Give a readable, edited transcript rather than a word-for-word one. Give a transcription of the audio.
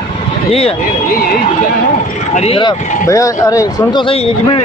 यही है। भैया अरे सुन तो सही, एक मिनट।